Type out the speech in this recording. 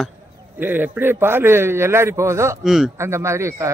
எப்படி பால் எல்லாரி போகுதோ அந்த மாதிரி.